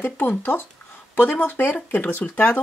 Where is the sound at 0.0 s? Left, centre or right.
Left.